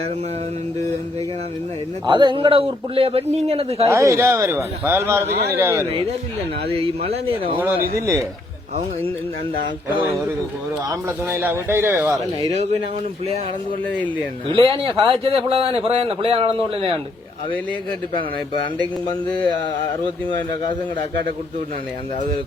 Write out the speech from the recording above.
நின்று நான் என்ன என்ன? அது எங்கட ஊர் பிள்ளைய பற்றி நீங்க என்னது காய்க்கிறீங்க? இரவு வருவாங்க, பகல் வாரத்துக்கே இரவு வருவாங்க. இரவு இல்லைண்ணா, அது மழை நேரம். உங்களோட ஒரு இது இல்லையே. அவங்க அந்த அக்கா ஒரு ஆம்பளை துணையில விட்டா இரவே வாரம். அண்ணா, இரவு போய் நாங்க ஒன்றும் பிள்ளையா நடந்து கொள்ளவே இல்லையே அண்ணா. பிள்ளையா நீங்க காய்ச்சதே பிள்ளை தானே, பிறகு என்ன பிள்ளையா நடந்து கொள்ளலையாண்டு? அவையிலேயே கேட்டுப்பாங்கண்ணா. இப்ப அன்றைக்கும் வந்து 63,000 ரூபாய் காசு எங்கட அக்காட்ட கொடுத்து விட்டானே அந்த அது.